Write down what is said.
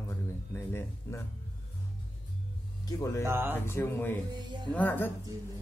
Paribi, naile na. Ki kole thakise moi. Na, jat.